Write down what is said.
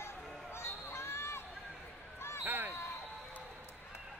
Time.